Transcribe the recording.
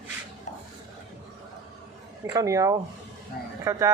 นี่ข้าวเหนียว ข้าวเจ้า